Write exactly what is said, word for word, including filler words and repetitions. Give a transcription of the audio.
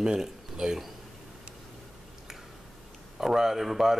Minute later. All right, everybody.